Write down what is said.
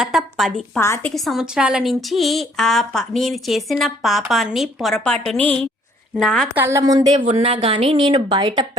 గత 25 సంవత్సరాల నుంచి నేను చేసిన పాపాన్ని, పొరపాటుని నా కళ్ళ ముందే ఉన్నా కానీ నేను బయట